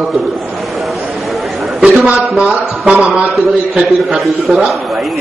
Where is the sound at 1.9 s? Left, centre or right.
Right.